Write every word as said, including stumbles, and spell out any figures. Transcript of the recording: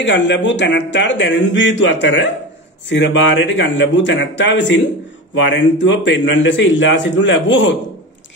ගනු ලැබූ තැනැත්තාට දැනුම් දිය යුතු අතර සිරභාරයට ගනු ලැබූ තැනැත්තා විසින් වරෙන්තුව පෙන්වන ලෙස ඉල්ලා සිටිනු ලැබුවහොත්.